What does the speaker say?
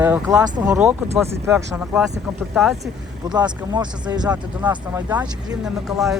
Класного року, 21-го, на класній комплектації. Будь ласка, можете заїжджати до нас на майданчик Рівне Миколаїв.